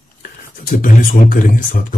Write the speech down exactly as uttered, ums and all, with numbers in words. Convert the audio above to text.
सबसे पहले सॉल्व करेंगे सात का।